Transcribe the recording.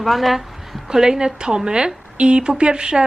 Kolejne tomy. I po pierwsze